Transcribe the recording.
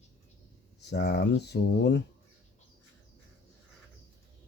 30